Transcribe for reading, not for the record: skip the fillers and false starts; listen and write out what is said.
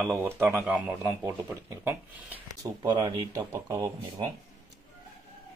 நல்ல ஒர்த்தான காம்பவுண்ட் தான் போட்டு பண்ணியிருக்கோம். சூப்பராக நீட்டாக பக்காவாக பண்ணியிருக்கோம்.